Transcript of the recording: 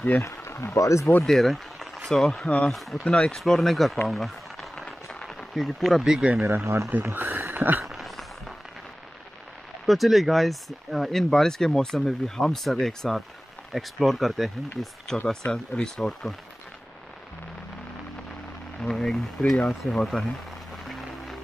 ये बारिश बहुत देर है, सो उतना एक्सप्लोर नहीं कर पाऊँगा क्योंकि पूरा भीग गया मेरा हाथ, देखो। तो चलिए गाइस, इन बारिश के मौसम में भी हम सब एक साथ एक्सप्लोर करते हैं इस छोटा सा रिसोर्ट को। और एक एंट्री यहाँ से होता है।